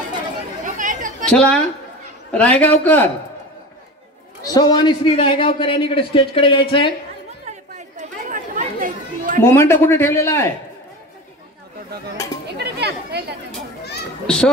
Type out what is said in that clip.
चला रायगावकर, सौ आणि श्री रायगावकर यांनीकडे स्टेजकडे यायचंय. मोमेंट कुठे ठेवलेला आहे?